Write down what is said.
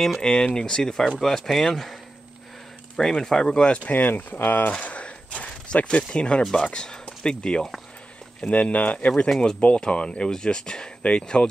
And you can see the fiberglass pan. Frame and fiberglass pan. It's like 1,500 bucks. Big deal. And then everything was bolt on. It was just, they told